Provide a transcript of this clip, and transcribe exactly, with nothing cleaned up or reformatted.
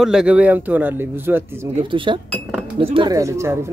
ለገበያም ትሆናለች፣ ብዙ አትይዝም። ገብቶሻል? ንጥር ያለች አሪፍ።